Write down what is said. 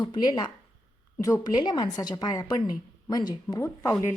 झोपलेल्या माणसाच्या पाया पडणे म्हणजे मृत पावलेल्या.